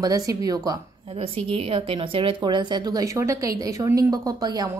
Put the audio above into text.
ꯁꯤꯕꯤꯌꯨꯀꯣ꯫ ꯑꯗꯣ ꯁꯤꯒꯤ ꯀꯩꯅꯣꯁꯦ, ꯔꯦꯗ ꯀꯣꯔꯦꯜꯁꯦ꯫ ꯑꯗꯨꯒ ꯏꯁꯣꯔꯗ ꯀꯩꯗ ꯏꯁꯣꯔ ꯅꯤꯡꯕ ꯈꯣꯠꯄꯒꯤ ꯌꯥꯝ꯫